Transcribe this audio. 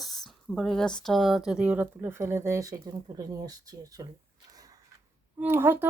বড়ই গাছটা যদি ওরা তুলে ফেলে দেয় সেই জন্য তুলে নিয়ে আসছি আসলে। হয়তো।